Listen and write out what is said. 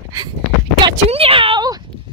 Got you now!